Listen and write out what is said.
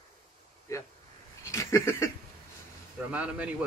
Yeah. You're a man of many words.